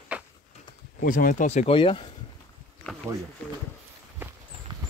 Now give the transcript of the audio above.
¿Cómo se llama esto? ¿Secoya? Secoya.